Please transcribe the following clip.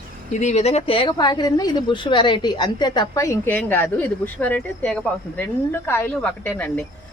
ఇది ఈ విధంగా తీగ పాకిరింది. ఇది బుష్ వెరైటీ అంతే తప్ప ఇంకేం కాదు. ఇది బుష్ వెరైటీ, తీగ పాకుతుంది. రెండు కాయలు ఒకటేనండి.